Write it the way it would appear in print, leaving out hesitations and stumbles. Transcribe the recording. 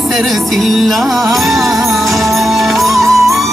සැරසිල්ලා.